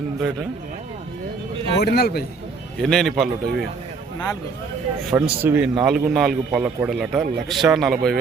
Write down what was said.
Rate? 1.40. ఎన్ని పళ్ళు ఇవి? 4. ఫ్రెండ్స్, ఇవి 4 4 పళ్ళ కోడలట. 1,40,000.